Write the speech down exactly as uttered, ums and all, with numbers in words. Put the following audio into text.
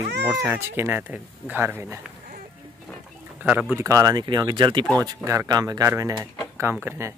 Motorcycle छिके ते घर वेने। घर अब्बू दी कॉल आंदी खड़ी कि जल्दी पहुंच, घर काम है, घर वेने काम करने।